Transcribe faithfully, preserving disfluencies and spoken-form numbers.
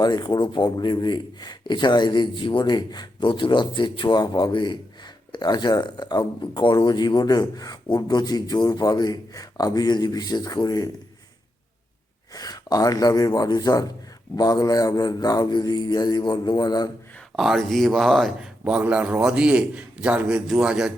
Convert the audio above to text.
পারে, কোনো প্রবলেম নেই। এছাড়া এদের জীবনে নতুনত্বের ছোঁয়া পাবে। আচ্ছা, কর্মজীবনে উন্নতির জোর পাবে। আপনি যদি বিশেষ করে আর নামের মানুষ হন, বাংলায় আপনার নাম যদি ইংরাজি বর্ণমালার আর দিয়ে বা হয়, বাংলা র দিয়ে, জানবেন দু হাজার।